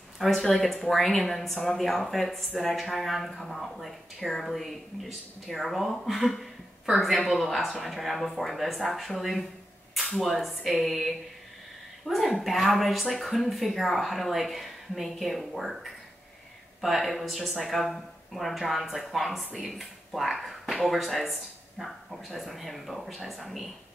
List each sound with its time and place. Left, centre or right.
0.2 s a woman's voice: centre
12.1 s a woman's voice: left
12.4 s a woman's voice: centre